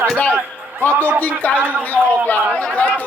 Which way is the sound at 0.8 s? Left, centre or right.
Left.